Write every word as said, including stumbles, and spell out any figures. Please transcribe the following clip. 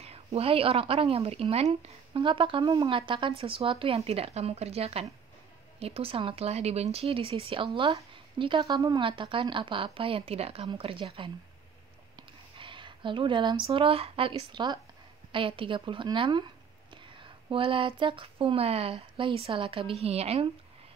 Wahai orang-orang yang beriman, mengapa kamu mengatakan sesuatu yang tidak kamu kerjakan? Itu sangatlah dibenci di sisi Allah jika kamu mengatakan apa-apa yang tidak kamu kerjakan. Lalu dalam surah Al-Isra ayat tiga puluh enam, wala taqfu ma laisa laka bihi ilm.